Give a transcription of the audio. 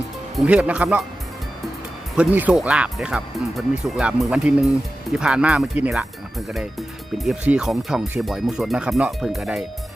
กรุงเทพนะครับเนาะ เพิ่นมีโชคลาภเด้ครับเพิ่นมีโชคลาภมือวันที่1ที่ผ่านมาเมื่อกี้นี่ละเพิ่นก็ได้เป็น FC ของช่องเชบอยมุสดนะครับเนาะเพิ่นก็ได้